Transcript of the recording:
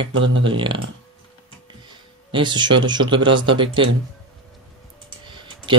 Mıdır nedir ya? Neyse şöyle şurada biraz daha bekleyelim.